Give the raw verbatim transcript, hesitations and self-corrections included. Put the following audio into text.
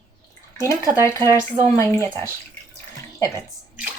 Benim kadar kararsız olmayın yeter. Evet.